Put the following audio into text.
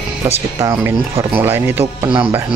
Plus vitamin formula ini tuh penambah.